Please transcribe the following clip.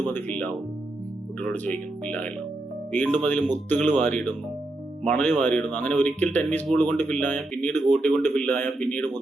അത് ഫില്ലാവുന്നു. കുട്ടികളോട് ചോദിക്കുന്നു, ഫില്ലായല്ലോ. വീണ്ടും അതിൽ മുത്തുകൾ വാരിയിടുന്നു, മണൽ വാരിയിടുന്നു. അങ്ങനെ ഒരിക്കൽ ടെന്നീസ് ബോൾ കൊണ്ട് ഫില്ലായ, പിന്നീട് ഗോട്ടി കൊണ്ട് ഫില്ലായ, പിന്നീട്